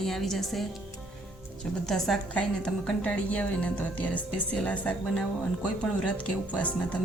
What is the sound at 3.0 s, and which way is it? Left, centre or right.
Speech, left.